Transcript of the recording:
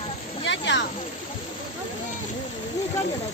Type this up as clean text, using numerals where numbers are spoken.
你要讲。